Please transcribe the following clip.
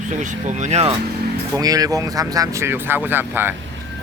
쓰고 싶으면요, 010-3376-4938.